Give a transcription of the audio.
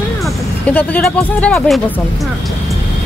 କିନ୍ତୁ ତତେ ଯୋଉଟା ପସନ୍ଦ, ସେଟା ବାବା ହିଁ ପସନ୍ଦ।